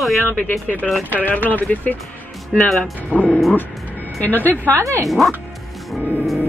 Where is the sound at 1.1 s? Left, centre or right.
Left.